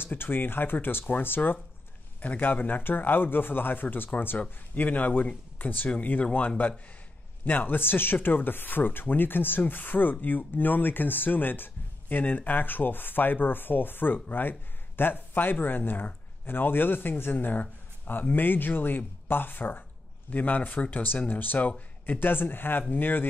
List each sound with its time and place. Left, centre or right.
0.0 s speech: left
2.1 s speech: left
4.4 s speech: left